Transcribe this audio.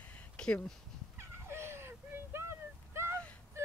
Kim. Wie geil ist das?